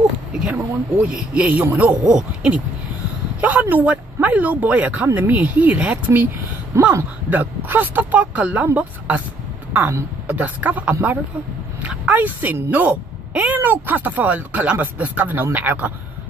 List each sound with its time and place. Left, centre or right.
0.6 s speech: right
6.7 s speech: right
7.2 s speech: right
10.2 s a woman's voice: centre